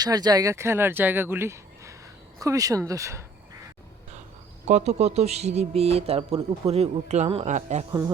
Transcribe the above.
বসার জায়গা, খেলার জায়গাগুলি খুবই সুন্দর। কত কত সিঁড়ি বেয়ে তারপর উপরে উঠলাম, আর এখন।